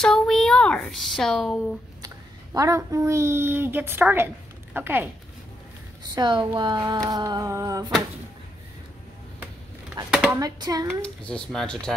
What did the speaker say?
So we are. So why don't we get started? Okay. So, Atomic Tin. Is this Match Attax?